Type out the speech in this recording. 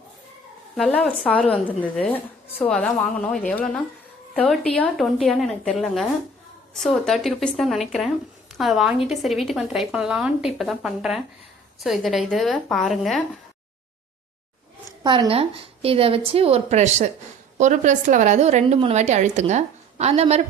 நல்லா சாறு வந்திருந்தது. ஸோ அதான் வாங்கினோம். இது எவ்வளோன்னா 30யா 20யான்னு எனக்கு தெரிலங்க. ஸோ 30 ருபீஸ் தான் நினைக்கிறேன். அதை வாங்கிட்டு சரி வீட்டுக்கு வந்து ட்ரை பண்ணலான்ட்டு இப்போ தான் பண்ணுறேன். ஸோ இதோட இதை பாருங்கள். பாருங்கள், இதை வச்சு ஒரு ப்ரெஷ்ஷு, ஒரு ப்ரெஷ்ஷில் வராது, ஒரு 2-3 வாட்டி அழுத்துங்க. அந்த மாதிரி.